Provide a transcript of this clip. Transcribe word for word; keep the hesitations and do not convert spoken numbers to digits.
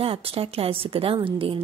Abstract கிளாஸுக்கு தான் வந்து.